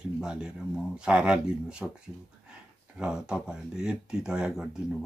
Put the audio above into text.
बालेर म सहारा लिनु सक्छु र तपाईँहरूले यति दया गरिदिनु।